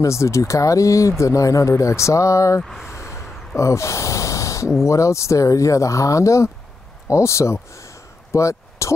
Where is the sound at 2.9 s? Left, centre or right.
Left.